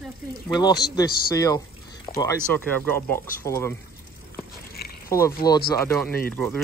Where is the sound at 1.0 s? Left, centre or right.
Centre.